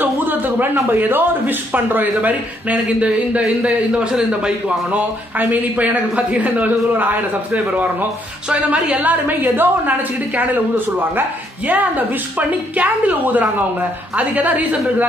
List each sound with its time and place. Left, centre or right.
0.0 s a man's voice: right